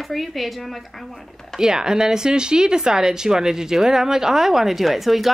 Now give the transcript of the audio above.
For You page, and I'm like, I want to do that. Yeah, and then as soon as she decided she wanted to do it, I'm like, oh, I want to do it. So we got